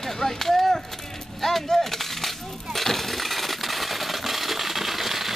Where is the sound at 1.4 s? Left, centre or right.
Centre.